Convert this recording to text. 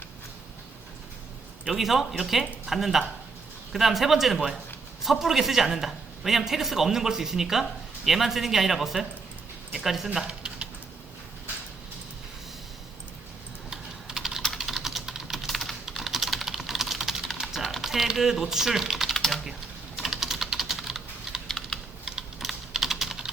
여기서 이렇게 받는다. 그 다음 세 번째는 뭐예요? 섣부르게 쓰지 않는다. 왜냐면 tags가 없는 걸 수 있으니까 얘만 쓰는 게 아니라 뭐 써요? 얘까지 쓴다. 자, 태그 노출 이렇게요.